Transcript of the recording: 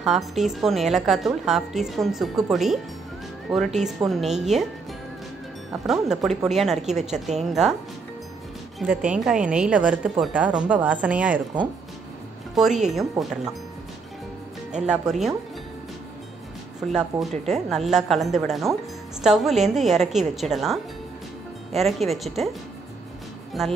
Half teaspoon ஏலக்காய் தூள், half teaspoon சுக்கு பொடி, 1 டீஸ்பூன் நெய், அப்புறம் இந்த பொடி பொடியாக நறுக்கி வச்ச தேங்காய். இந்த தேங்காயை நெய்யில் வறுத்து போட்டால் ரொம்ப வாசனையாக இருக்கும். பொரியையும் போட்டுடலாம். எல்லா பொரியும் ஃபுல்லாக போட்டுட்டு நல்லா கலந்து விடணும். ஸ்டவ்வுலேருந்து இறக்கி வச்சிடலாம். இறக்கி வச்சுட்டு நல்லா